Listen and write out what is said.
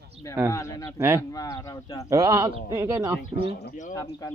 แบบบ้านแล้วนะทุกท่านว่าเราจะ เออ เอา นี่ก็เนาะ ทำกัน